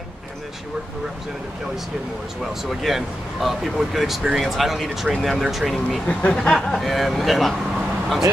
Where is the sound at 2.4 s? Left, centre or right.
Centre.